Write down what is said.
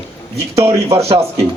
Wiktorii Warszawskiej.